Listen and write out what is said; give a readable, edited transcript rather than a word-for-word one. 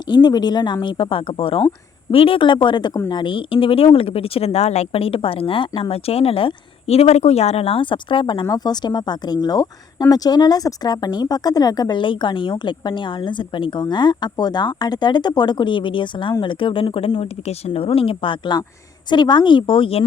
இந்த வீடியோவில் நாம் இப்போ பார்க்க போகிறோம். வீடியோக்குள்ளே போகிறதுக்கு முன்னாடி இந்த வீடியோ உங்களுக்கு பிடிச்சிருந்தா லைக் பண்ணிட்டு பாருங்கள். நம்ம சேனலை இது வரைக்கும் யாரெல்லாம் சப்ஸ்கிரைப் பண்ணாமல் ஃபர்ஸ்ட் டைமாக பார்க்குறீங்களோ நம்ம சேனலை சப்ஸ்கிரைப் பண்ணி பக்கத்தில் இருக்க பெல் ஐக்கானையும் கிளிக் பண்ணி ஆல்னு செட் பண்ணிக்கோங்க. அப்போது தான் அடுத்தடுத்து போடக்கூடிய வீடியோஸ் எல்லாம் உங்களுக்கு உடனுக்குடன் நோட்டிஃபிகேஷன் வரும், நீங்கள் பார்க்கலாம். சரி வாங்க, இப்போது என்ன